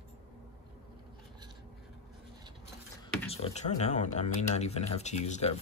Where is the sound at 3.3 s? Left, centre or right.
Centre.